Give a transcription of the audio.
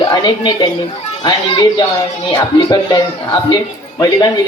अनेक नेत्यांनी आणि वीर जवानांनी आपले बलिदान दिले.